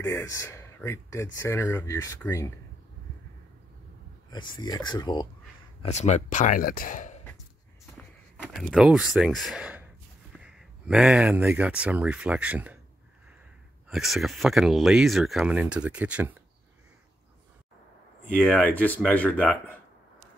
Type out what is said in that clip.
It is, right dead center of your screen. That's the exit hole. That's my pilot. And those things, man, they got some reflection. Looks like a fucking laser coming into the kitchen. Yeah, I just measured that.